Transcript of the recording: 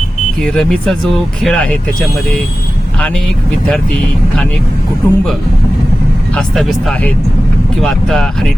की रमीचा जो खेळ आहे त्याच्यामध्ये अनेक विद्यार्थी, अनेक कुटुंब अस्ताव्यस्त आहेत किंवा आत्ता आणि.